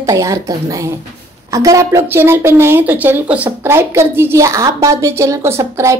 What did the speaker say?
तैयार करना है। अगर आप लोग चैनल पर नए हैं तो चैनल को सब्सक्राइब कर दीजिए। आप बाद में चैनल को सब्सक्राइब।